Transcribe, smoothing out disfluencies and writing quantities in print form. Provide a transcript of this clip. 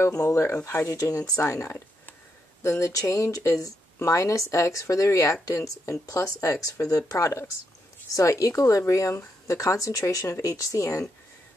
Molar of hydrogen and cyanide. Then the change is minus X for the reactants and plus X for the products. So at equilibrium, the concentration of HCN